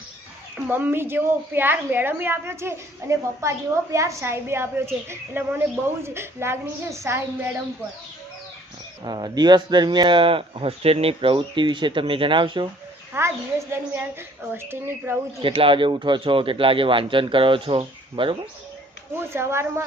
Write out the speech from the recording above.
Mummy જેવો પ્યાર મેડમે આપ્યો છે અને પપ્પા જેવો પ્યાર સાહેબે આપ્યો છે, એટલે મને બહુ જ લાગણી છે સાહેબ મેડમ પર. દિવસ દરમિયાન હોસ્ટેલની પ્રવૃત્તિ વિશે તમે જણાવશો? હા, દિવસ દરમિયાન હોસ્ટેલની પ્રવૃત્તિ. કેટલા વાગે ઉઠો છો, કેટલા વાગે વાંચન કરો છો, બરાબર? હું સવારમાં.